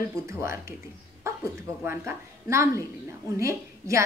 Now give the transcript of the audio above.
बुधवार के दिन और बुद्ध भगवान का नाम ले लेना, उन्हें याद।